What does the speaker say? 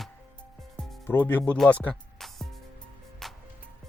Пробіг, будь ласка.